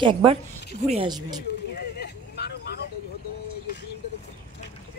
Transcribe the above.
একবার ঘুরে আসবেন।